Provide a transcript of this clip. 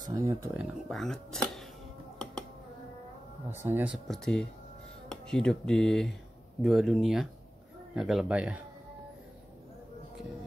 Rasanya tuh enak banget. Rasanya seperti hidup di dua dunia. Agak lebay ya. Oke.